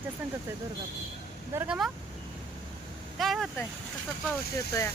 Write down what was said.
संगच आहे दुर्गा. दुर्गा मग काय होतंय? कसं पाऊस येतोय.